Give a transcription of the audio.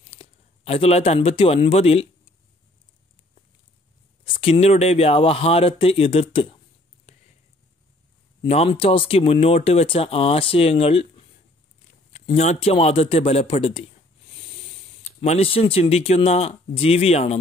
1959 സ്കിന്നറുടെ വ്യവഹാരത്തെ എതിർത്ത് Noam Chomsky മുന്നോട്ട് വെച്ച ആശയങ്ങൾ ജ്ഞാത്യവാദത്തെ ബലപ്പെടുത്തി. മനുഷ്യൻ ചിന്തിക്കുന്ന ജീവിയാണെന്നും.